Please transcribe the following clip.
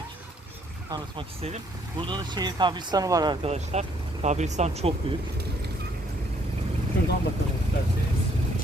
Tanıtmak istedim. Burada da şehir kabristanı var arkadaşlar. Kabristan çok büyük. Şuradan bakalım isterseniz.